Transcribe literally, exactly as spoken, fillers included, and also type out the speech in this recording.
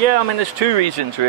Yeah, I mean, there's two reasons really.